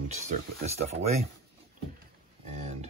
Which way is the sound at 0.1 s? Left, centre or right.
Right.